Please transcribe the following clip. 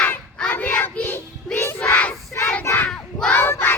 अभिव्यक्ती, विश्वास, श्रद्धा व.